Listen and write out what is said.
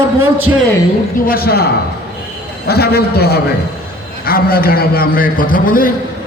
বলছে উর্দু ভাষা কথা বলতে হবে, আমরা যারা বাংলায় কথা বলি।